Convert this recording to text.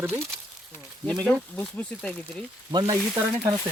B ನಿಮಗೆ ಬುಸ್ busy ತೆಗಿದ್ರಿ. ಮಣ್ಣ ಈ ತರನೇ ಕಾಣಿಸ್ತದೆ.